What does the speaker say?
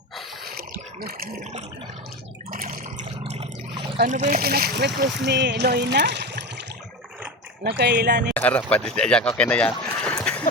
Ano ba yung pinag-request ni Eloina? Na kailan Harapan din yan, okay na yan.